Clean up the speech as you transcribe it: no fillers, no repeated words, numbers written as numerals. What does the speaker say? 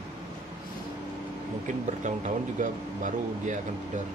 Mungkin bertahun-tahun juga baru dia akan pudar.